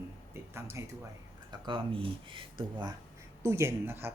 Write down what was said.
ติดตั้งให้ด้วย แล้วก็มีตัวตู้เย็นนะครับ